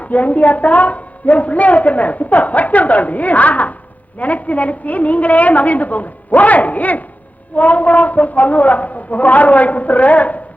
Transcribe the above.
ஏண்டியாத்தா, என் பிள்ளைகளுக்கு என்ன சுத்த பட்சம் தாண்டி. ஆஹா, நினைச்சு நினைச்சு நீங்களே மகிழ்ந்து போங்க. போடி போங்கடா, கண்ணுடா பால் வாங்கி கொடுத்துறேன்.